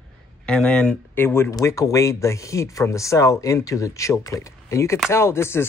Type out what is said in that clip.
And then it would wick away the heat from the cell into the chill plate. And you could tell this is